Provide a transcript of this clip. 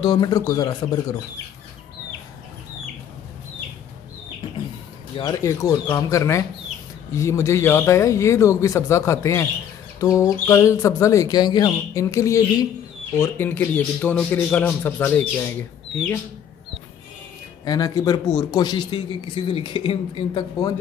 2 minute रुको ज़रा, सब्र करो यार। एक और काम करना है, ये मुझे याद आया, ये लोग भी सब्ज़ा खाते हैं, तो कल सब्ज़ा लेके आएंगे हम, इनके लिए भी और इनके लिए भी, दोनों के लिए कल हम सब्ज़ा लेके आएंगे, ठीक है। ऐना की भरपूर कोशिश थी कि किसी तरीके इन तक पहुंच।